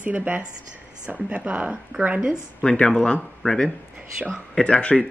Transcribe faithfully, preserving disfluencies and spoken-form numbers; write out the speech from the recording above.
See the best salt and pepper grinders. Link down below, right babe? Sure. It's actually